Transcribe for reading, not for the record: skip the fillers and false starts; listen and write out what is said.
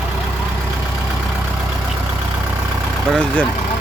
Ben ödeyeceğim.